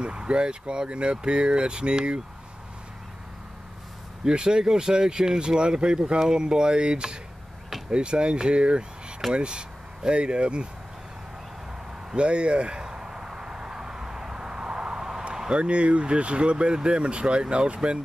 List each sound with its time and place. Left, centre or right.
0.0 s speech: right
4.2 s speech: right
12.2 s speech: right
12.8 s vehicle: right
15.3 s speech: right